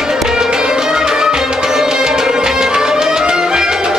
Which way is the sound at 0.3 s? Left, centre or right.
Right.